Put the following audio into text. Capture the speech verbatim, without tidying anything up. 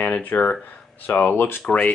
Manager. So it looks great.